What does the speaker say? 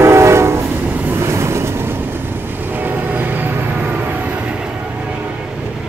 (no speech)